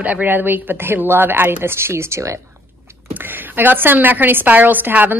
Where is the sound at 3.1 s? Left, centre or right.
Right.